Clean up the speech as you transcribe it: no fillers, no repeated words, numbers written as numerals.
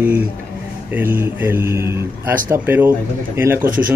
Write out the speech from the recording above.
el asta, pero en la construcción.